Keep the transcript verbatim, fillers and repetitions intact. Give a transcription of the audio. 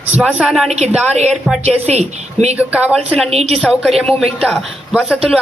శ్మశానానికి దారి ఏర్పాటు చేసి మీకు కావాల్సిన నీటి సౌకర్యము, మిగతా వసతులు.